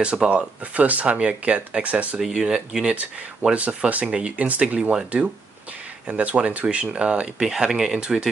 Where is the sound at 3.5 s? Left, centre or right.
Right.